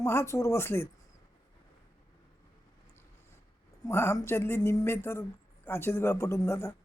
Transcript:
महाचोर बसलेत. मग आमच्यातले निम्मे तर असेच गळपटून जातात.